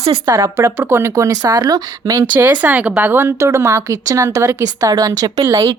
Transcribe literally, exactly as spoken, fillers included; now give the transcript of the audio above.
ఇస్తారు అప్పుడప్పుడు కొన్ని కొన్నిసార్లు మేము చేసాం, ఇక భగవంతుడు మాకు ఇచ్చినంత వరకు ఇస్తాడు అని చెప్పి లైట్.